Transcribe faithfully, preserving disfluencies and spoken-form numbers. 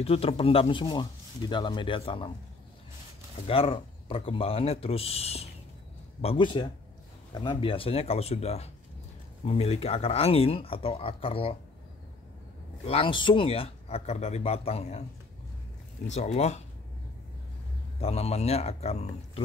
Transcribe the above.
Itu terpendam semua di dalam media tanam agar perkembangannya terus bagus ya. Karena biasanya kalau sudah memiliki akar angin atau akar langsung ya, akar dari batang ya, insya Allah tanamannya akan terus.